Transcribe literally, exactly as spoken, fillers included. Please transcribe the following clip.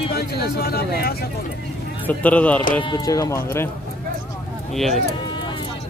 सत्तर हज़ार रुपये इस बच्चे का मांग रहे हैं। ये देखें।